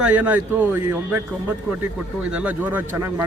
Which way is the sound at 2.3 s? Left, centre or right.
Centre.